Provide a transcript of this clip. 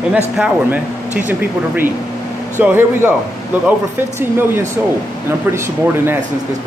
And that's power, man. Teaching people to read. So here we go. Look, over 15 million sold. And I'm pretty sure more than that since this.